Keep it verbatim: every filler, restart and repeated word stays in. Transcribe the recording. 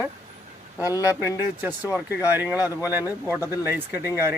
നല്ല print, chest work കാര്യങ്ങൾ, അതുപോലെ തന്നെ ബോട്ടത്തിൽ ലൈസ് കട്ടിങ് കാര്യങ്ങൾ.